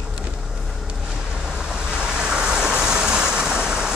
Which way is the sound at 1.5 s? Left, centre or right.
Centre.